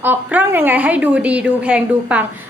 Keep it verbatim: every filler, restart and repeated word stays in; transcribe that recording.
ออกกล้องยังไงให้ดูดีดูแพงดูปัง